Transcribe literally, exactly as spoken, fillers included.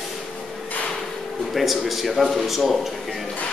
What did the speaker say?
Non penso che sia tanto, lo so, cioè che.